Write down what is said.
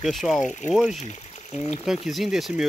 Pessoal, hoje um tanquezinho desse meu.